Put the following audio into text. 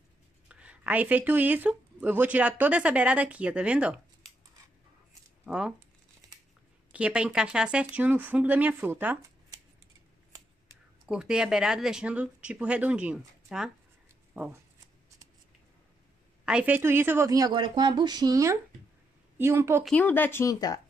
Aí, feito isso, eu vou tirar toda essa beirada aqui, ó, tá vendo, ó? Ó. Que é pra encaixar certinho no fundo da minha flor, tá? Cortei a beirada deixando, tipo, redondinho, tá? Ó. Aí, feito isso, eu vou vir agora com a buchinha e um pouquinho da tinta.